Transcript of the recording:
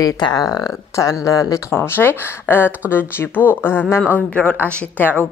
تاع l'étranger، تقدروا تجيبوا même او يبيعوا ال haché تاعو.